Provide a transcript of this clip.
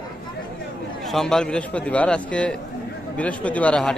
সোমবার, বৃহস্পতিবার। আজকে বৃহস্পতিবার হাট।